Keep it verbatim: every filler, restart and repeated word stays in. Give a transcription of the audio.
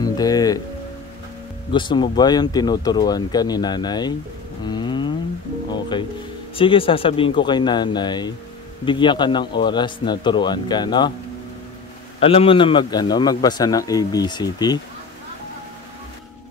Hindi. Gusto mo ba yung tinuturuan ka ni nanay? Hmm, okay. Sige, sasabihin ko kay nanay, bigyan ka ng oras na turuan ka, no? Alam mo na mag, ano, magbasa ng A B C D?